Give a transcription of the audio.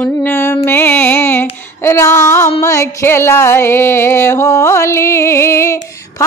में राम खिलाए होली।